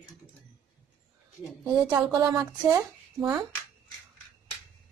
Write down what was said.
এই যে চালকলা মাখছে মা।